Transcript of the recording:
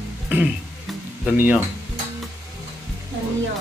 धनिया। धनिया।